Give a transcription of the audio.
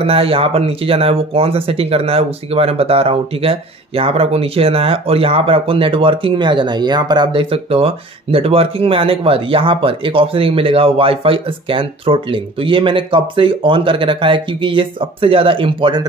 करना है, यहाँ पर नीचे जाना है, वो कौन सा सेटिंग करना है उसी के बारे में बता रहा हूँ, ठीक है। यहाँ पर आपको नीचे जाना है और यहाँ पर आपको नेटवर्किंग में आ जाना है। यहाँ पर आप देख सकते हो नेटवर्किंग में आने के बाद यहाँ पर एक ऑप्शन एक मिलेगा wifi scan throttling. तो ये मैंने कब से ही ऑन करके रखा है क्योंकि ये सबसे ज़्यादा इंपॉर्टेंट।